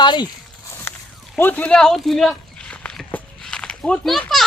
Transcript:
તારી. હું થયું લ્યા, હું થયું લ્યા, હું થયું?